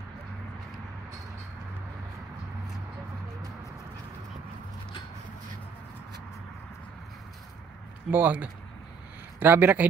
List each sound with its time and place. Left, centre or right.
8.1 s speech: right